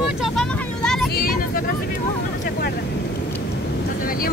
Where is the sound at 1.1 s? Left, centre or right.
Left.